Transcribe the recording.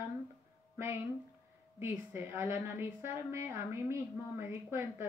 Maine, dice: al analizarme a mí mismo me di cuenta.